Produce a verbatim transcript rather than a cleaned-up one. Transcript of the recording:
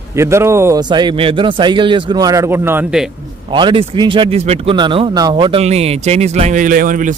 ఇద్దరు సై మేమిద్దరం సైకిల్ చేసుకుని మాట్లాడుకుంటున్నాం అంతే. Already screen shot తీసి పెట్టుకున్నాను నా హోటల్ని చైనీస్ లాంగ్వేజ్లో ఏమని పిలుస్తారు.